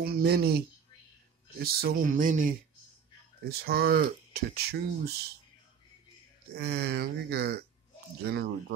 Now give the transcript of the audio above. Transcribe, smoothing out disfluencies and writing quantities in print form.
Many. It's so many. It's hard to choose. Damn, we got General.